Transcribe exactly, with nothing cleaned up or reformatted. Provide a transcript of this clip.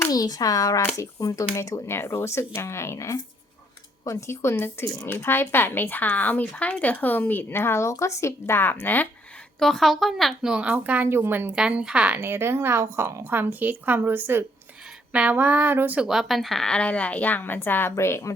มีชาวราศีกุมภ์ตุลเมถุนเนี่ยรู้สึกยังไงนะ คนที่คุณนึกถึงมีไพ่แปดไม้เท้า มีไพ่ The Hermit นะคะ แล้วก็สิบดาบนะ ตัวเขาก็หนักหน่วงเอาการอยู่เหมือนกันค่ะ ในเรื่องราวของความคิดความรู้สึก แม้ว่ารู้สึกว่าปัญหาอะไรหลายอย่างมันจะเบรก